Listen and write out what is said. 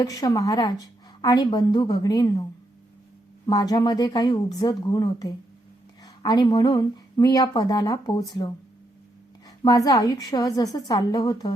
अध्यक्ष महाराज आणि बंधू भगिनींनो, माझ्यामध्ये काही उपजत गुण होते आणि म्हणून मी या पदाला पोचलो. माझं आयुष्य जसं चाललं होतं.